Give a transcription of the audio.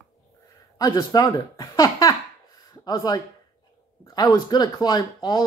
I just found it. I was like, I was going to climb all